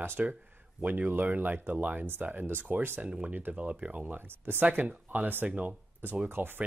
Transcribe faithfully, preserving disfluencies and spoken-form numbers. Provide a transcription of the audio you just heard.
Master when you learn like the lines that in this course and when you develop your own lines. The second honest signal is what we call frame.